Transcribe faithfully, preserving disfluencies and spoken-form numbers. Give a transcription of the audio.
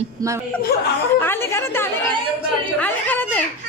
আলি করে দে, আলি আলি করে দে।